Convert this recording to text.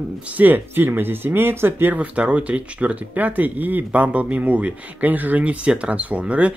Все фильмы здесь имеются: первый, второй, третий, четвертый, пятый и Bumblebee Movie. Конечно же, не все трансформеры.